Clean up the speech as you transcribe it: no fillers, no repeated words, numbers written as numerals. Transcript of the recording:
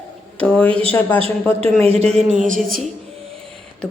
তো এই যে সব বাসনপত্র মেজে টেজে নিয়ে এসেছি। তো।